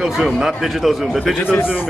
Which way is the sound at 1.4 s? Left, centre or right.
Left.